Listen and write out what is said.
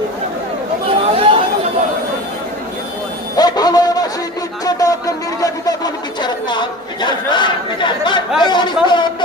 এই ভাঙড়বাসী দিচ্ছে ডাক, নির্যাতিতা বোন বিচার পাক। এই।